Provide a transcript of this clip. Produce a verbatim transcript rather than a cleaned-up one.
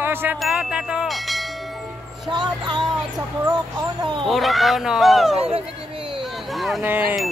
Shout out na to. Shout out sa Purok Uno. Purok Uno. Good morning.